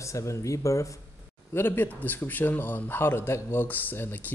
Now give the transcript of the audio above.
Rebirth. A little bit description on how the deck works and the key